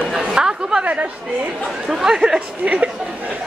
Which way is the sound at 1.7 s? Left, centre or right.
Centre.